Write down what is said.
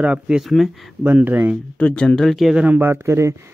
आपके इसमें बन रहे हैं। तो जनरल की अगर हम बात करें।